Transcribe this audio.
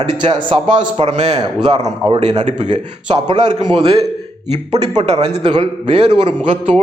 நடித்த சபாஸ் படமே உதாரணம் அவருடைய நடிப்புக்கு. ஸோ அப்போல்லாம் இருக்கும்போது இப்படிப்பட்ட ரஞ்சித்துகள் வேறு ஒரு முகத்தோடு.